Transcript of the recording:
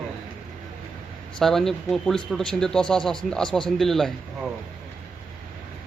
साहेबांनी police protection देतो असं आश्वासन दिलेलं आहे. हो.